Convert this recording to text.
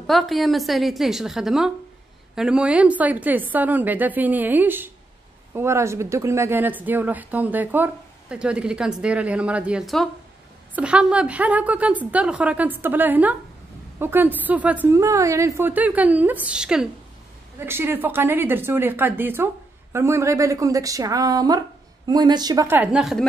باقية ما ساليت ليش الخدمة. المهم صايبت ليه الصالون بعدا فين يعيش، هو راه جبد دوك المكانات ديالو حطهم ديكور، عطيت له هذيك اللي كانت دايرة ليه المرأة ديالته. سبحان الله بحال هكا كانت الدار الأخرى، كانت الطبلة هنا وكانت الصوفه تما، يعني ال fauteuil وكان نفس الشكل. داكشي اللي الفوق أنا اللي درتو ليه قاديتو. المهم غيبان لكم داكشي عامر. المهم هادشي باقي عندنا خدمة.